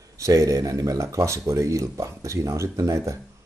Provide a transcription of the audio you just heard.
CD-nä nimellä Klassikoiden ilta. Ja siinä on sitten näitä